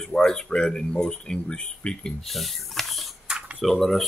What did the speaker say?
Widespread in most English-speaking countries. So let us